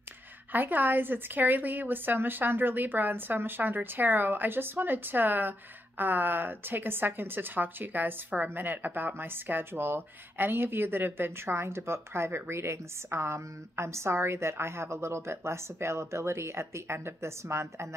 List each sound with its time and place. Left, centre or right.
0.5 s a woman's voice: right